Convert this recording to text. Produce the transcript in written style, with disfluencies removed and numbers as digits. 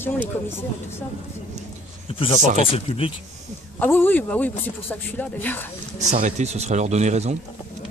Les commissaires et tout ça. Le plus important, c'est le public. Ah oui, bah c'est pour ça que je suis là d'ailleurs. S'arrêter, ce serait leur donner raison?